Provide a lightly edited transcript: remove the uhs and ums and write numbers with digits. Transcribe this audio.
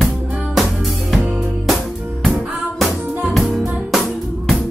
Now look at me. I was never meant to.